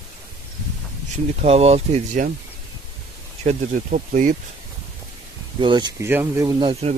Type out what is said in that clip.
Şimdi kahvaltı edeceğim. Çadırı toplayıp yola çıkacağım ve bundan sonra